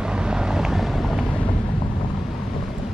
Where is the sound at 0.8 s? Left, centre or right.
Centre.